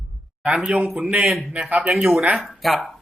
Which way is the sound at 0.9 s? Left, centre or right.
Right.